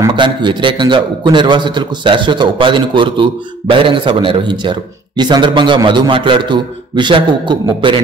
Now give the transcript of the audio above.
అమ్మకానికి వ్యతిరేకంగా ఉక్కు నిర్వాసితులకు శాశ్వత ఉపాధిని కోరుతూ బహిరంగ సభ నిర్వహించారు. ఈ సందర్భంగా మధు మాట్లాడుతూ విశాఖ ఉక్కు 32